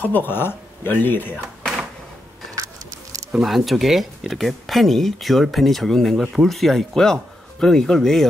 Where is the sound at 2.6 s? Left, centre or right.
Right.